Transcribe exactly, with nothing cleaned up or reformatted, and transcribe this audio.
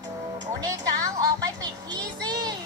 โอเนจังออกไปปิดทีสิ